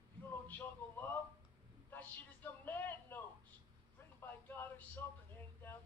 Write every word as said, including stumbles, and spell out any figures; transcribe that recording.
You don't know Jungle Love? That shit is the Mad Notes, written by God herself and handed down.